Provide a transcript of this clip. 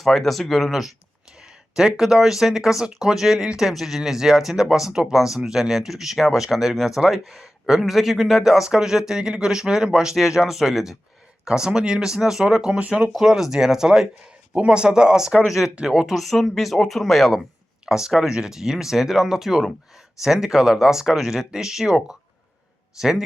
Faydası görünür. Tek Gıda İş Sendikası Kocaeli İl Temsilciliğinin ziyaretinde basın toplantısını düzenleyen Türk İş Genel Başkanı Ergün Atalay, önümüzdeki günlerde asgari ücretle ilgili görüşmelerin başlayacağını söyledi. Kasım'ın 20'sinden sonra komisyonu kurarız diyen Atalay, bu masada asgari ücretli otursun, biz oturmayalım. Asgari ücreti 20 senedir anlatıyorum. Sendikalarda asgari ücretli işçi yok.